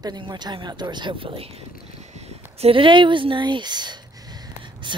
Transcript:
Spending more time outdoors, hopefully. So today was nice. So